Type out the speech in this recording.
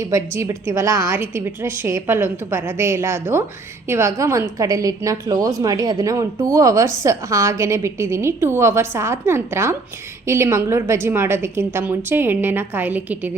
ಬಜ್ಜಿ ಬಿಡ್ತೀವಲ್ಲ, ಆ ರೀತಿ ಬಿಟ್ಟರೆ ಶೇಪಲ್ಲಂತೂ ಬರೋದೇ ಇಲ್ಲ ಅದು. ಇವಾಗ ಒಂದು ಕಡೆ ಲಿಡ್ನ ಕ್ಲೋಸ್ ಮಾಡಿ ಅದನ್ನು ಒಂದು 2 ಅವರ್ಸ್ ಹಾಗೇ ಬಿಟ್ಟಿದ್ದೀನಿ. 2 ಅವರ್ಸ್ ಆದ ನಂತರ ಇಲ್ಲಿ ಮಂಗಳೂರು ಬಜ್ಜಿ ಮಾಡೋದಕ್ಕಿಂತ ಮುಂಚೆ ಎಣ್ಣೆನ ಕಾಯ್ಲಿಕ್ಕೆ ಇಟ್ಟಿದ್ದೀನಿ.